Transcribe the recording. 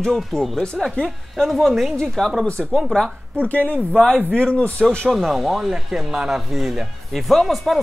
De outubro. Esse daqui eu não vou nem indicar para você comprar, porque ele vai vir no seu Shonão. Olha que maravilha! E vamos para o